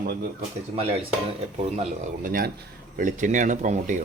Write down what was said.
നമ്മൾ പ്രത്യേകിച്ച് മലയാളീസിന് എപ്പോഴും നല്ലത്. അതുകൊണ്ട് ഞാൻ വെളിച്ചെണ്ണയാണ് പ്രൊമോട്ട് ചെയ്യുന്നത്.